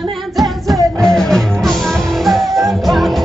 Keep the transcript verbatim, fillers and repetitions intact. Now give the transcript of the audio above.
And dance with me. I love rock.